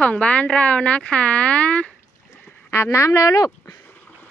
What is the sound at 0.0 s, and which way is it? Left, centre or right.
Speech, centre.